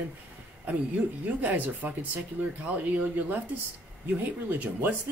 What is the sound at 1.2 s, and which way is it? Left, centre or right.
Speech, right.